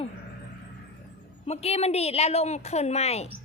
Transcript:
เมื่อกี้มันดีดแล้วลงขึ้นใหม่